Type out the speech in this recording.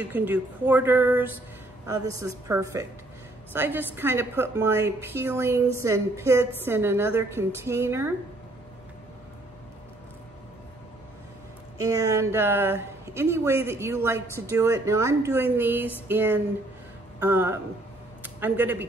You can do quarters. This is perfect. So I just kind of put my peelings and pits in another container. And any way that you like to do it. Now I'm doing these in, I'm going to be